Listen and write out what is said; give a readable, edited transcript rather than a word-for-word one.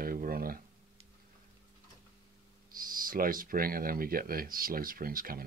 Over on a slow spring, and then we get the slow springs coming.